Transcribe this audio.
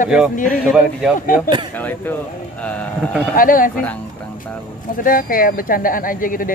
Yo, sendiri coba gitu. Dijawab yo. Kalau itu ada nggak sih? Kurang tahu. Maksudnya kayak bercandaan aja gitu.